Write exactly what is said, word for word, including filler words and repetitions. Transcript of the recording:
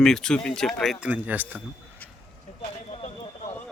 మీకు చూపించే ప్రయత్నం చేస్తాను.